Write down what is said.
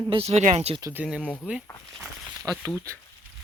Без варіантів туди не могли. А тут.